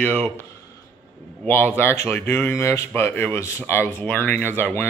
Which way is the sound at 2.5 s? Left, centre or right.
Left.